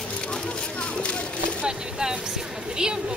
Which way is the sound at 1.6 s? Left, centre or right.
Centre.